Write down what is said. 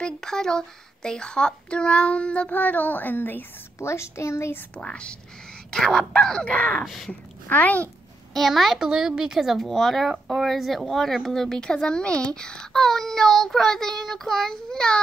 big puddle. They hopped around the puddle and they splished and they splashed. Cowabunga! Am I blue because of water, or is it water blue because of me? Oh no, cried the unicorn. No!